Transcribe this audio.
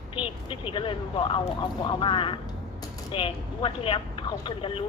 พี่ศรีก็เลยบอกเอามา แต่งวดที่แล้วของเพิ่นกันรู้